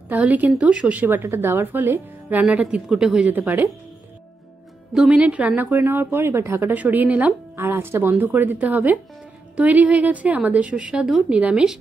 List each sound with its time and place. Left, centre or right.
0.2 s speech: right
2.6 s speech: centre
3.3 s speech: right
4.9 s speech: centre
5.8 s speech: right
7.5 s speech: right; by 11.8 s centre